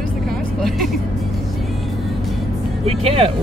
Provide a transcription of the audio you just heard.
Where's the cosplay? We can't.